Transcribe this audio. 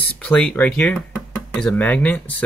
This plate right here is a magnet, so